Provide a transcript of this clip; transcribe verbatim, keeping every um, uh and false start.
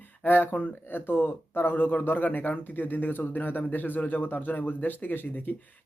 এখন এত তাড়াহুড়ো করার দরকার নেই, কারণ তৃতীয় দিন থেকে চতুর্থ দিন হয়তো আমি দেশে চলে যাবো, তার জন্য আমি বলছি দেশ থেকে এসেই দেখি।